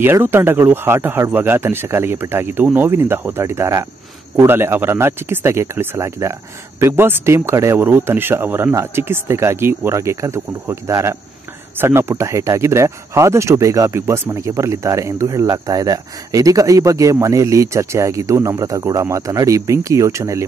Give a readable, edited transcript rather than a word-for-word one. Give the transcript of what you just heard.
ಎರಡು ತಂಡಗಳು ಆಟ ಆಡುವಾಗ ತನಿಷಾ ಕಾಲಿಗೆ ಪೆಟ್ಟಾಗಿದ್ದು ನೋವಿನಿಂದ ಹೋರಾಡಿದ್ದಾರೆ. ಕೂಡಲೇ ಅವರನ್ನ ಚಿಕಿತ್ಸೆಗೆ ಕಳಿಸಲಾಗಿದೆ. Big boss team ಕಡೆಯವರು ತನಿಷಾ ಅವರನ್ನ ಚಿಕಿತ್ಸೆಗಾಗಿ ಹೊರಗೆ ಕರೆದುಕೊಂಡು ಹೋಗಿದ್ದಾರೆ. ಸಣ್ಣ ಪುಟ್ಟ ಏಟಾಗಿದ್ರೆ ಆದಷ್ಟು ಬೇಗ ಬಿಗ್ ಬಾಸ್ ಮನೆಗೆ ಬರಲಿದ್ದಾರೆ ಎಂದು ಹೇಳಲಾಗ್ತಾ ಇದೆ. ಇದೀಗ ಈ ಬಗ್ಗೆ ಮನೆಯಲ್ಲಿ ಚರ್ಚೆಯಾಗಿದ್ದು ನಮ್ರತಾ ಗೌಡ ಮಾತನಾಡಿ, ಬೆಂಕಿ ಯೋಚನೆಯಲ್ಲಿ.